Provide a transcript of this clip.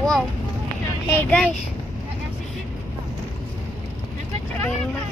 Wow. Hey guys. Ada yang